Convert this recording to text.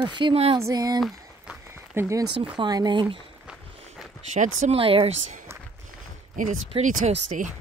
A few miles in, been doing some climbing, shed some layers. It is pretty toasty.